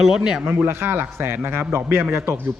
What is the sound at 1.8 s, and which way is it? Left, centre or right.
Speech, right.